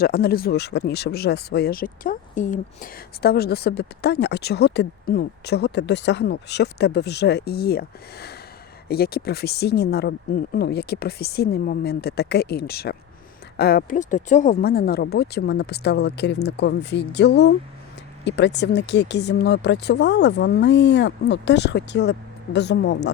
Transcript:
Аналізуєш, верніше, вже своє життя і ставиш до себе питання, а чого ти досягнув, що в тебе вже є, які професійні моменти, таке інше. Плюс до цього в мене на роботі, мене поставили керівником відділу, і працівники, які зі мною працювали, вони, ну, теж хотіли, безумовно.